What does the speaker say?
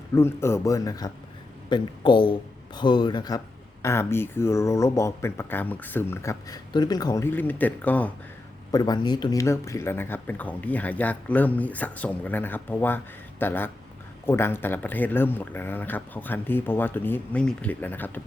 รุ่น Urban นะครับ เป็น Gold Pearl นะครับ RB คือ Rollerball เป็นปากกาหมึกซึมนะครับ ตัวนี้เป็นของที่ Limited ก็ ปัจจุบันนี้ตัวนี้เลิกผลิตแล้วนะครับ เป็นของที่หายากเริ่มมีสะสมกันแล้วนะครับ เพราะว่าแต่ละโกดังแต่ละประเทศเริ่มหมดแล้วนะครับเขาคันที่เพราะว่าตัวนี้ไม่มีผลิตแล้วนะครับจะ